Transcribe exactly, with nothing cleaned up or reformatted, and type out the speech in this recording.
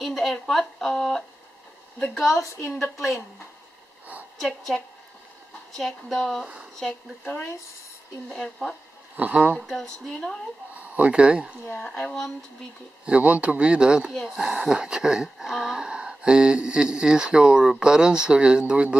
In the airport, uh, the girls in the plane. Check, check, check the check the tourists in the airport. Uh-huh. The girls, do you know it? Okay. Yeah, I want to be the. You want to be that? Yes. Okay. Uh, I- i- Is your parents, uh, do, do.